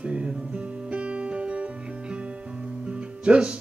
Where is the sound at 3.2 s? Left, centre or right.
Right.